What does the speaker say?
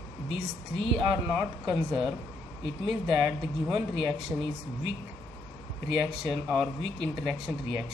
These three are not conserved. It means that the given reaction is weak reaction or weak interaction reaction.